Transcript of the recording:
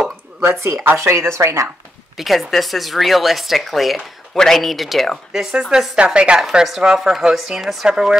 Let's see, I'll show you this right now because this is realistically what I need to do. This is the stuff I got, first of all, for hosting this Tupperware.